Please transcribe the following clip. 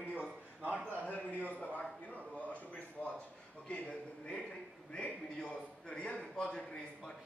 Videos, not the other videos that what you know the stupids watch. Okay, the great, great videos, the real repositories, but.